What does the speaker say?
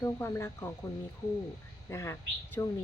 ช่วงความรักของคนมีคู่นะคะ ช่วงนี้